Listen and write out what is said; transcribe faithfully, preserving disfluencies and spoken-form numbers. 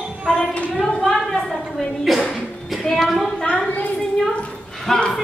Para que yo lo guarde hasta tu venida. Te amo tanto, Señor. Eres